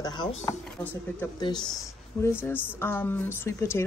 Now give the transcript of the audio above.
The house. I also picked up this, what is this? Sweet potato.